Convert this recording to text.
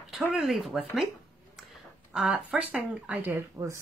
I told her to leave it with me. First thing I did was